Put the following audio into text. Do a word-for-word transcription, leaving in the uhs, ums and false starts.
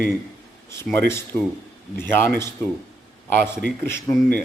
స్మరిస్తూ, ధ్యానిస్తూ ఆ శ్రీకృష్ణుణ్ణి.